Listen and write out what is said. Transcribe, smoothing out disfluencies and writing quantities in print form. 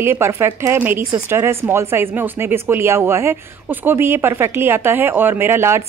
लिए परफेक्ट है। मेरी सिस्टर है स्मॉल साइज़ में, उसने भी इसको लिया हुआ है, उसको भी ये परफेक्टली आता है। और मेरा लार्ज